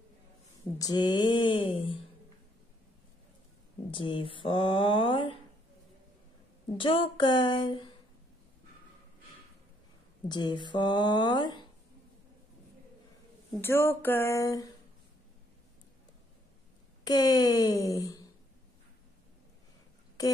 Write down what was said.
J. J for joker. J for joker. K. K.